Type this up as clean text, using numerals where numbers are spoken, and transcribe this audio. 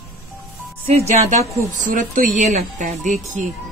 से ज्यादा खूबसूरत तो ये लगता है, देखिए।